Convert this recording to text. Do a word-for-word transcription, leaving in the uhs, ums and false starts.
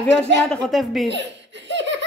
ועוד שנייה אתה חוטף ביס.